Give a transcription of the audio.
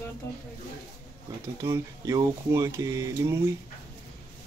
Gran tonton l. Yo okouran ke li mouri?